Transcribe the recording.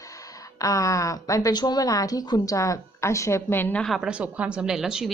มันเป็นช่วงเวลาที่คุณจะ achievement นะคะ ประสบความสำเร็จแล้วชีวิต